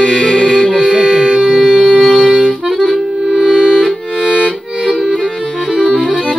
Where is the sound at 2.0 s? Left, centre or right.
Centre.